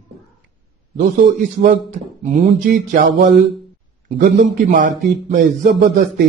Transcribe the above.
दोस्तों, इस वक्त मूंजी चावल गंदम की मार्केट में जबरदस्त।